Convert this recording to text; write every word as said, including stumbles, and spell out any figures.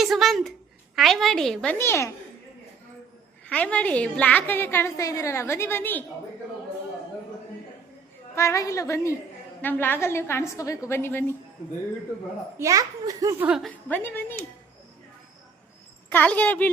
Sumanth, hi ಮಾಡಿ ಬನ್ನಿ, hi ಮಾಡಿ. ಬ್ಲ್ಯಾಕ್ ಆಗಿ ಕಾಣಿಸ್ತಾ ಇದ್ದೀರಲ್ಲ, ಬನ್ನಿ ಬನ್ನಿ. ಪರವಾಗಿಲ್ಲ, ಬನ್ನಿ. ನಮ್ಮ ಬ್ಲಾಗಲ್ಲಿ ನೀವು ಕಾಣಿಸ್ಕೋಬೇಕು, ಬನ್ನಿ ಬನ್ನಿ. ದಯವಿಟ್ಟು ಬೇಡ. ಯಾಕೆ? ಬನ್ನಿ ಬನ್ನಿ. ಕಾಲ್ಗೆಲ್ಲ ಬೀಳ್.